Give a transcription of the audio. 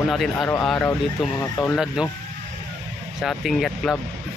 Natin araw-araw dito mga kaunlad, no, sa ating yacht club.